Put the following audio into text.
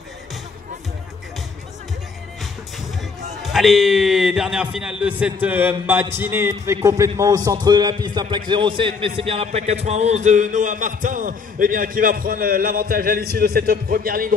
Allez, dernière finale de cette matinée, avec complètement au centre de la piste la plaque 07, mais c'est bien la plaque 91 de Noah Martin, eh bien, qui va prendre l'avantage à l'issue de cette première ligne.